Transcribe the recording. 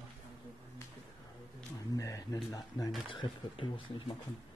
Oh, nee, eine Treppe, bloß nicht mal kommen.